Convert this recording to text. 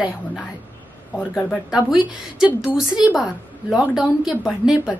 तय होना है। और गड़बड़ तब हुई जब दूसरी बार लॉकडाउन के बढ़ने पर।